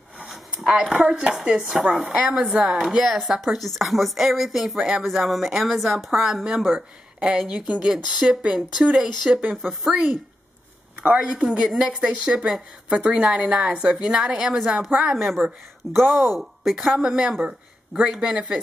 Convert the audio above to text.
I purchased this from Amazon. Yes, I purchased almost everything from Amazon. I'm an Amazon Prime member, and you can get shipping, 2-day shipping for free. Or you can get next day shipping for $3.99. So if you're not an Amazon Prime member, go become a member. Great benefits.